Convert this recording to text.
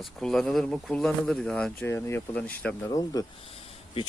Kullanılır mı? Kullanılır. Daha önce yani yapılan işlemler oldu.